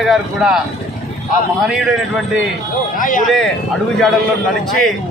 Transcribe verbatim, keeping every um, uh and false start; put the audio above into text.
గారు కూడా ఆ మహనీయుడైనటువంటి పూలే అడుగుజాడల్లో నడిచి.